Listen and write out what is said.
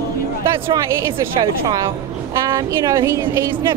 That's right, it is a show trial. You know, he's never.